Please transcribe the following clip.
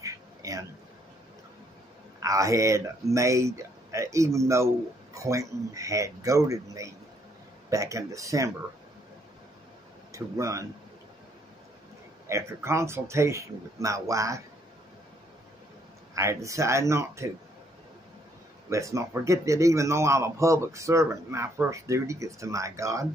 And I had made, even though Clinton had goaded me back in December to run, after consultation with my wife, I decided not to. Let's not forget that even though I'm a public servant, my first duty is to my God.